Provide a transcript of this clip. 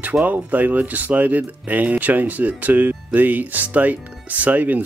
12, they legislated and changed it to the State Savings.